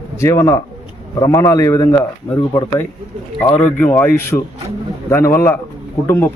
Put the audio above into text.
జీవన ప్రమాణాలు ఏ విధంగా మెరుగుపడతాయి, ఆరోగ్యం, ఆయుష్, దానివల్ల కుటుంబ.